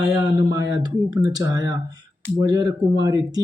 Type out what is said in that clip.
न माया धूप न छाया, वज्र कुमारी।